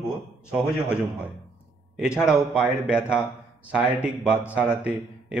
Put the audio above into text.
সহজে হজম হয়। এছাড়াও পায়ের ব্যথা, সায়াটিক বাত সারাতে।